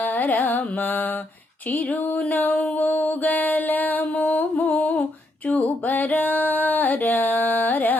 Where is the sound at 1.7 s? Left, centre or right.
Left.